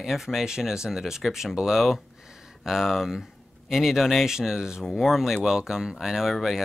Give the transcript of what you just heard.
Information is in the description below. Any donation is warmly welcome. I know everybody